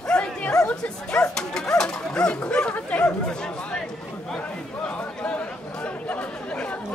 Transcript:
Weil der Rote ist erst und der Grüne hat ein.